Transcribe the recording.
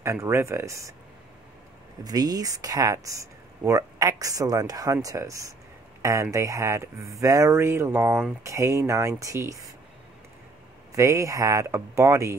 and rivers. These cats were excellent hunters, and they had very long canine teeth. They had a body